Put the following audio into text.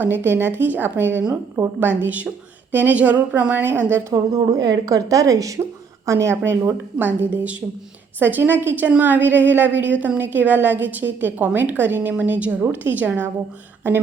અને તેનાથી જ આપણે તેનો લોટ બાંધીશું. તેને જરૂર પ્રમાણે અંદર થોડું થોડું એડ કરતા રહીશું અને આપણે લોટ બાંધી દઈશું. સચીના કિચનમાં આવી રહેલા વિડીયો તમને કેવા લાગે છે તે કોમેન્ટ કરીને મને જરૂરથી જણાવો અને.